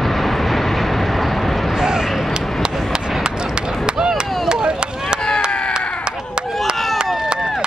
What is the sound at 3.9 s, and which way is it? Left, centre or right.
Chop, centre.